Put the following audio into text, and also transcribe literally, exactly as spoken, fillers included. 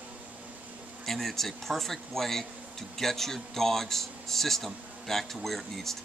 And it's a perfect way to get your dog's system back to where it needs to be.